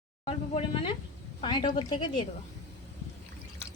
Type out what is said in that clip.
অল্প পরিমাণে পানিটা উপর থেকে দিয়ে দেবো।